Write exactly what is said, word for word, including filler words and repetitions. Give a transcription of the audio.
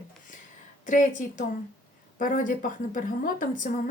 Третій том. Пародія пахне бергамотом. Це момент.